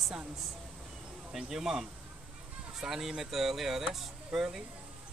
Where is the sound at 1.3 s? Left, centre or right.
Centre.